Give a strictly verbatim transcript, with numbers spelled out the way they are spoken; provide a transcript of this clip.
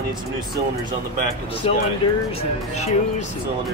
Need some new cylinders on the back of this guy. Cylinders and shoes. And Cylinders.